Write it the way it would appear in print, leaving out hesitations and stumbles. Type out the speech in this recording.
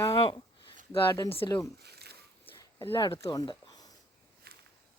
ഗാർഡൻസിലും എല്ലായിടത്തും ഉണ്ട്.